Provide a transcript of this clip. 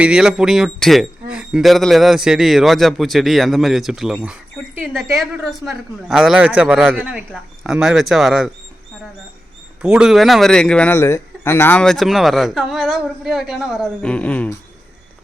இதையெல்லாம் பிடுங்கி விட்டு இந்த இடத்துல ஏதாவது செடி, ரோஜா பூ செடி அந்த மாதிரி வச்சு விட்டுலாமா? குட்டி இந்த டேபிள் ரோஸ் மாதிரி இருக்கும்ல, அதெல்லாம் வச்சா வராது. வேணா வைக்கலாம். அந்த மாதிரி வச்சா வராது. வராதா? பூடுக்கு வேணால் வரும், எங்கே வேணாலும். ஆனால் நான் வச்சோம்னா வராது. நம்ம ஏதாவது உருப்படியா வைக்கலாம்னா வராது. ம் ம்.